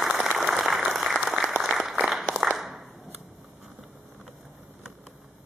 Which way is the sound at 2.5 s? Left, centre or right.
Centre.